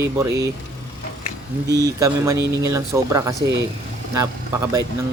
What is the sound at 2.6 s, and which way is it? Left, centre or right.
Speech, centre.